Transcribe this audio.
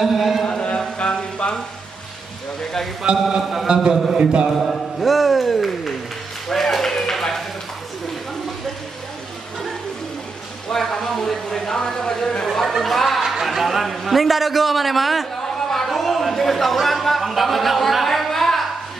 Ada Kang Ipang. Ya, oke Kang Ipang. Buat Ipang. Yeay. Wah, kamu murid-murid naon eta baju keluar Pak. Ning dadogo maneh mah. Tawuran, Pak. Tawuran, Pak.